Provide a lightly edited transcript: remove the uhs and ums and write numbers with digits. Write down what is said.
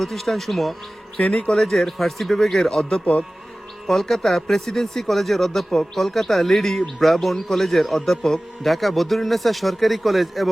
প্রতিষ্ঠানসমূহ ফেনী কলেজের ফার্সি বিভাগের অধ্যাপক, কলকাতা প্রেসিডেন্সি কলেজের অধ্যাপক, কলকাতা লেডি ব্রাবোর্ন কলেজের অধ্যাপক, ঢাকা বদরুন্নেসা সরকারি কলেজ।